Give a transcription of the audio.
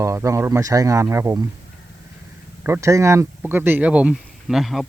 ต้องเอารถมาใช้งานครับผม รถใช้งานปกติครับผมนะเอา